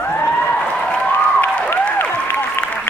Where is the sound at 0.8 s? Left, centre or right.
Centre.